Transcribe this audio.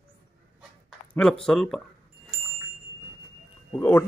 ಇಲ್ಲ, ಸ್ವಲ್ಪ. ಒಟ್ಟು.